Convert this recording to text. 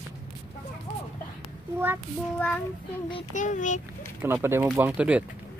Buat buang sini duit. Kenapa dia mau buang tu duit?